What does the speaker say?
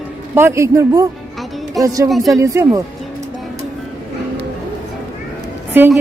Bak İlknur bu. Acaba güzel yazıyor mu? Senin.